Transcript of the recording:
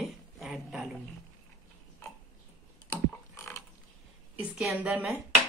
Add डालूंगी। इसके अंदर मैं